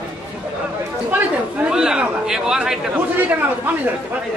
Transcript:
एक और हाइट करना। कुछ नहीं करना, पानी।